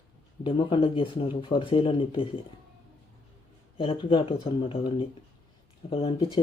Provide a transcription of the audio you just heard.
Demo conduct చేస్తున్నారు for sale అని చెప్పేసి. ఎలక్ట్రిక్ ఆటోస్ అనమాట అవన్నీ. అక్కడ కనిపించే.